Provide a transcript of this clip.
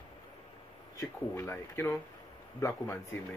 She cool, like, you know, black woman same way.